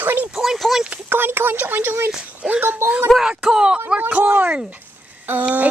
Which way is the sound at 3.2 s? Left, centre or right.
Centre.